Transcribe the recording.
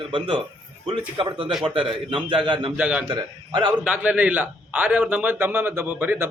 ಬಂದು ಫುಲ್ ಸಿಕ್ಕಾಪಟ್ಟೆ ತೊಂದರೆ ಕೊಡ್ತಾರೆ. ಇದು ನಮ್ಮ ಜಾಗ, ನಮ್ಮ ಜಾಗ ಅಂತಾರೆ. ಆದ್ರೆ ಅವ್ರ ದಾಖಲೆನೇ ಇಲ್ಲ. ಆದ್ರೆ ಅವ್ರು ನಮ್ಮ ತಮ್ಮ ಬರೀ.